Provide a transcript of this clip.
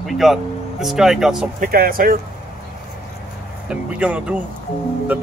We got this guy got some pickaxe here, and we're gonna do the